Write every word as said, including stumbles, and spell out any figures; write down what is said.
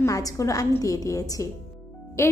মাছগুলো আমি দিয়ে দিয়েছি। এর।